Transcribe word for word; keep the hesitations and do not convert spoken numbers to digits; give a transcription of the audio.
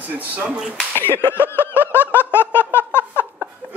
Since summer.